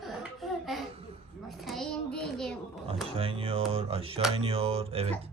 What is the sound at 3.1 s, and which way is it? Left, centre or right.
Speech, centre.